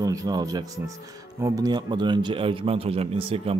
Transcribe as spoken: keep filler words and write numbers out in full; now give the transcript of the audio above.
Sonucunu alacaksınız. Ama bunu yapmadan önce Ercüment Hocam Instagram